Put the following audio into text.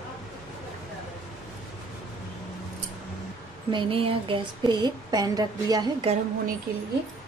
मैंने यहाँ गैस पे एक पैन रख दिया है गर्म होने के लिए।